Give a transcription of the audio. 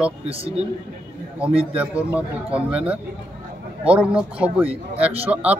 Block president Amit Debbarma bo convener borokno khobui 108।